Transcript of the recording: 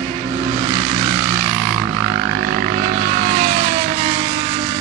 (no speech)